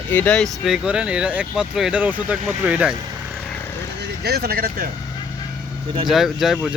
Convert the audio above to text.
এটাই স্প্রে করেন, এটা একমাত্র, এটার ওষুধ একমাত্র এটাই। যাইবো।